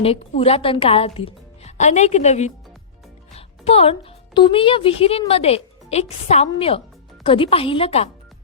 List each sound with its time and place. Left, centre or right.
0.0 s a woman's voice: centre